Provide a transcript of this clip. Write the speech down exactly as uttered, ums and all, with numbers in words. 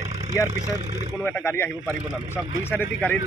ইয়াৰ পিছত যদি কোনো এটা গাড়ী আহিব পাৰিব জানো? চাওক, দুই চাইডেদি গাড়ী।